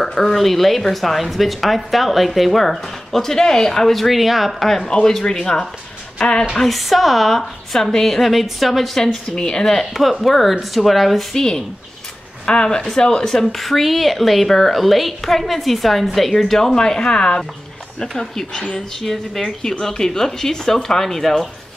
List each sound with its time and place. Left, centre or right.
0.0 s speech: centre
6.5 s speech: centre
12.4 s speech: centre